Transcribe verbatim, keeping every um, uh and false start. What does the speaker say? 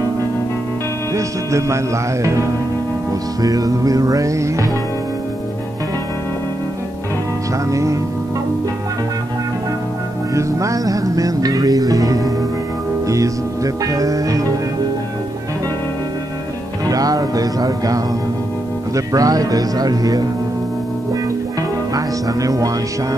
Yesterday my life was filled with rain. Sunny, your smile had meant really eased the pain. The dark days are gone and the bright days are here. My sunny one shines.